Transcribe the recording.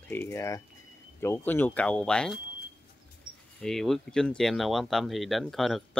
Thì chủ có nhu cầu bán thì quý cô chú anh chị em nào quan tâm thì đến coi thực tế.